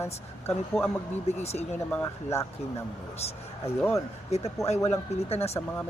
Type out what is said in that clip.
Kami po ang magbibigay sa inyo ng mga lucky numbers. Ayun, ito po ay walang pilitan na sa mga